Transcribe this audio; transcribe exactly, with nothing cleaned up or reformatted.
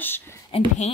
And paint.